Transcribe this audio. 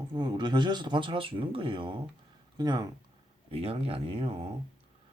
우리가 현실에서도 관찰할 수 있는 거예요. 그냥 얘기하는 게 아니에요.